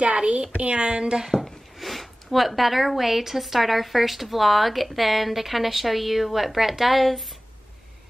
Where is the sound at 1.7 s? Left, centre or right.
Centre.